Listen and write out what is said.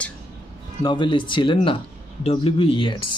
Novelist ছিলেন না WB Yeats.